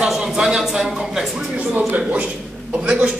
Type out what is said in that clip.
Zarządzania całym kompleksem. Mierzono odległość. Odległość.